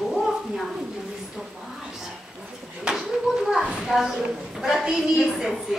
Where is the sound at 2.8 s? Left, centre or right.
Centre.